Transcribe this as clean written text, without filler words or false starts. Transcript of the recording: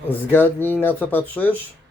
Zgadnij, na co patrzysz?